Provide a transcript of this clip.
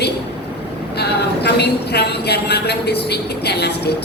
Coming from Ernakulam district, Kerala state.